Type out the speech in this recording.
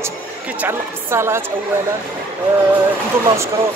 كيتعلق بالصلاة اولا، الحمد لله نشكروه.